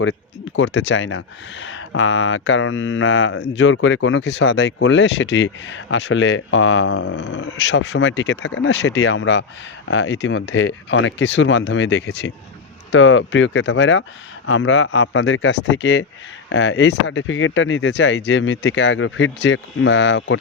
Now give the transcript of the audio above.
করতে চাই না, কারণ জোর করে কোনো কিছু আদায় করলে সেটি আসলে সব সময় টিকে থাকে না, সেটি আমরা ইতিমধ্যে অনেক কিছুর মাধ্যমে দেখেছি। তো প্রিয় ক্রেতা ভাইরা, আমরা আপনাদের কাছ থেকে এই সার্টিফিকেটটা নিতে চাই যে মৃত্তিকা অ্যাগ্রোফিড যে।